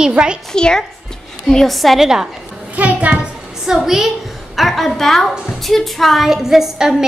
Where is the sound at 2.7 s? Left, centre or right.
Right.